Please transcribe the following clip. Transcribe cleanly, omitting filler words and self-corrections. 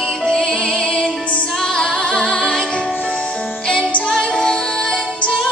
Inside, and I wonder.